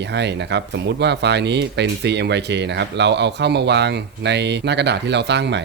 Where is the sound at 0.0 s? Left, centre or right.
Right.